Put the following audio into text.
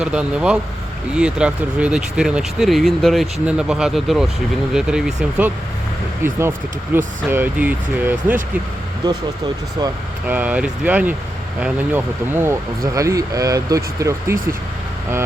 Карданний вал, і трактор вже йде 4х4, і він, до речі, не набагато дорожчий, він йде 3800, і знову ж таки плюс діють знижки до 6 числа різдвяні на нього, тому взагалі до 4000.